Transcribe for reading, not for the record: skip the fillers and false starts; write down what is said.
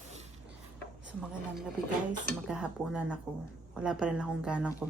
So magandang gabi, guys. Maghahaponan ako. Wala pa rin akong ganang kumain.